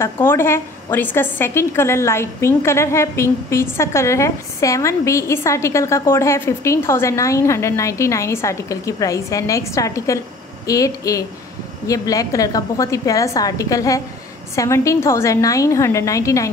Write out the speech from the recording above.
Code है और इसका second colour light pink colour है, पिंक पीच सा कलर है। 7B इस आर्टिकल का कोड है। 15,999 इस आर्टिकल की प्राइस है। Next article 8A, ये ब्लैक कलर का बहुत ही प्यारा सा आर्टिकल है। 17,999।